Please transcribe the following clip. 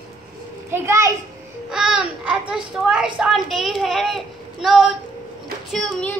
Hey guys, at the stores on Dave had no two.